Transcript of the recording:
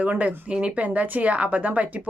അതുകൊണ്ട് ഇനിയിപ്പോൾ എന്താ ചെയ്യുക, അബദ്ധം പറ്റി.